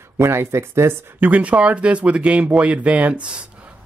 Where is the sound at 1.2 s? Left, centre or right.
Right.